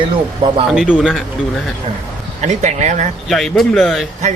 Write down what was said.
ลูกเบาๆ อันนี้ดูนะฮะ ดูนะฮะ อันนี้แต่งแล้วนะ ใหญ่เบิ้มเลย ถ้า